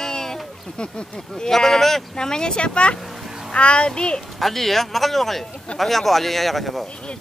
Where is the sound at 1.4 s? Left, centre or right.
Centre.